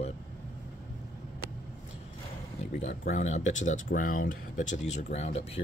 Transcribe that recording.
But I think we got ground. I bet you that's ground. I bet you these are ground up here.